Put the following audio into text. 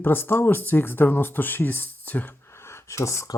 Приставочці X96, зараз.